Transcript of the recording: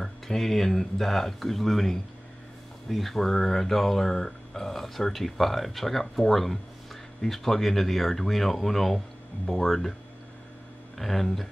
Canadian loonie. These were $1.35. So I got four of them. These plug into the Arduino Uno board, and